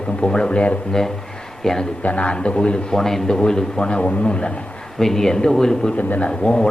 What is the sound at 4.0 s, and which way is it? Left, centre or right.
Speech, left.